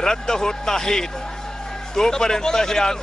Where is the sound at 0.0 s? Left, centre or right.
Centre.